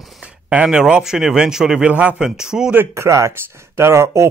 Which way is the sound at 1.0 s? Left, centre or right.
Centre.